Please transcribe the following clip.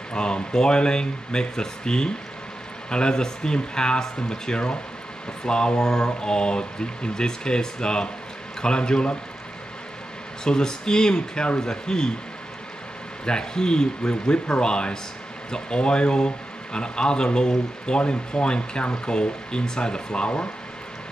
Boiling, make the steam, and let the steam pass the material, the flower, or in this case, the calendula. So the steam carries the heat. That heat will vaporize the oil and other low boiling point chemical inside the flower.